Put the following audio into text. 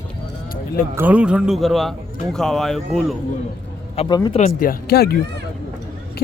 એટલે ગળું ઠંડુ કરવા હું ખાવા આવ્યો ગોલો આપણા મિત્રને ત્યાં. ક્યાં ગયું?